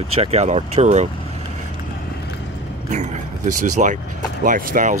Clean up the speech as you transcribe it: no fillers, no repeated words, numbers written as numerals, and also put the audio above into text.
Check out Arturo. This is like Lifestyle.